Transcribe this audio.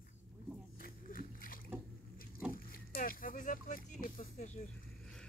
Так, а вы заплатили, пассажир?